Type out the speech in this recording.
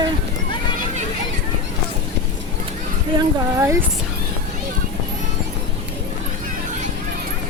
Ayan guys.